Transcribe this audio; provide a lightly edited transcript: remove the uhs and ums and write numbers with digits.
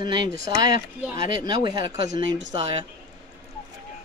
Named Josiah? Yeah. I didn't know we had a cousin named Josiah.